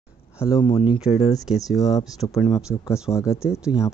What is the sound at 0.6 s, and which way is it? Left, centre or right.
Speech, centre.